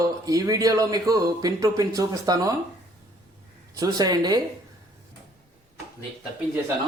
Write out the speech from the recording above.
ఈ వీడియోలో మీకు pin to pin చూపిస్తాను, చూసేయండి. ఇది తప్పించేశాను.